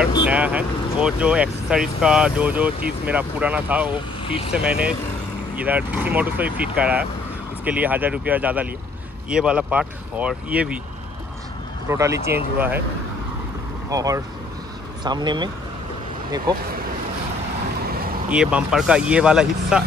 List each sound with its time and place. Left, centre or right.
0.3 s speech: centre
11.9 s speech: centre
13.8 s speech: centre
18.3 s speech: centre